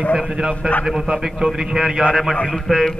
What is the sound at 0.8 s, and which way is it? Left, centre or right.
Speech, centre.